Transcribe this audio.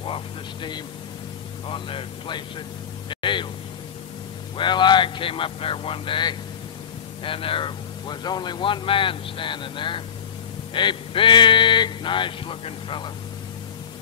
Waft the steam on the place at Dale's. Well, I came up there one day, and there was only one man standing there, a big, nice-looking fella.